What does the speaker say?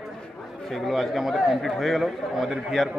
সেগুলো আজকে আমাদের কমপ্লিট হয়ে গেল। আমাদের ভিআর।